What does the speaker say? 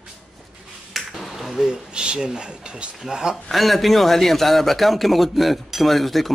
هذه ال chaîne كيفاش تتنحى. عندنا ال pignon هذه نتاع l'arbre à cames، كما قلت لكم.